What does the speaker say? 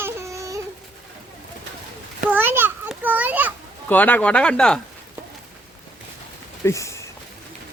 കോട കൊട കണ്ടോ? ഇഷ്.